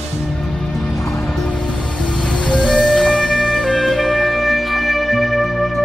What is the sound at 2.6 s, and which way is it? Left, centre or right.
Music, centre.